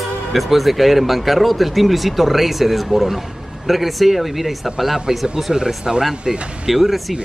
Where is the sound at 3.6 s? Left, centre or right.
Centre.